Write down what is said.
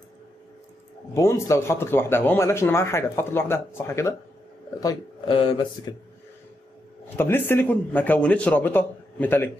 Bonds لو اتحطت لوحدها، وهو ما قالكش ان معاها حاجة، اتحطت لوحدها، صح كده؟ طيب بس كده. طب ليه السيليكون ما كونتش رابطه metallic؟